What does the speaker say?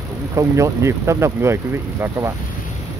Cũng không nhộn nhịp tấp nập người quý vị và các bạn.